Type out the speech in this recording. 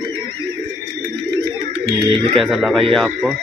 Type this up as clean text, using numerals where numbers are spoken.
ये कैसा लगा ये आपको?